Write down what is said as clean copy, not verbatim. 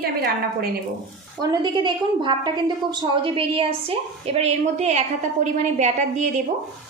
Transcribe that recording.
আমি রান্না করে নেব। অন্যদিকে দেখুন ভাপটা কিন্তু খুব সহজে বেরিয়ে আসছে। এবার এর মধ্যে এক হাতা পরিমাণে ব্যাটার দিয়ে দেব।